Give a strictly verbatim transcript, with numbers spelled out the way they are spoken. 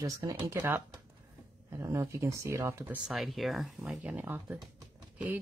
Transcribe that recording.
Just gonna ink it up. I don't know if you can see it off to the side here. Am I getting it off the page?